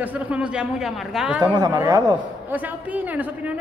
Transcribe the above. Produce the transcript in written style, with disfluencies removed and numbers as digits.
Nosotros somos ya muy amargados. Estamos amargados. O sea, opinen, opinen.